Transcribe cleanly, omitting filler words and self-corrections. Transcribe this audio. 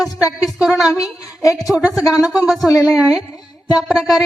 Practice करून आम्ही एक छोटंसं गाणं पण बसवलेलं आहे. त्या प्रकारे.